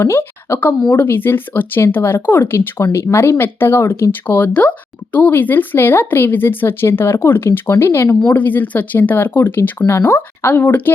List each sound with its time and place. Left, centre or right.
0.0 s speech: left
8.3 s speech: left